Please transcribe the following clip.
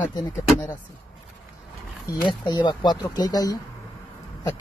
La tiene que poner así. Y esta lleva 4 clics ahí.